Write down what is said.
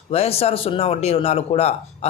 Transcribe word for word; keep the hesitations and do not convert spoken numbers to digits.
వైఎస్ఆర్ సున్నా వడ్డీ రుణాలు కూడా.